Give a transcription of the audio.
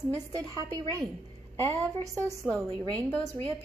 Misted happy rain. Ever so slowly, rainbows reappear.